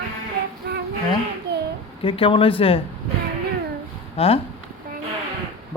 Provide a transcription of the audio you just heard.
হ্যাঁ, কেক কেমন হয়েছে? হ্যাঁ।